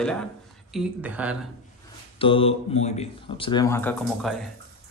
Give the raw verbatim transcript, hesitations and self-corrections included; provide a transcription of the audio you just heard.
Y dejar todo muy bien. Observemos acá cómo cae.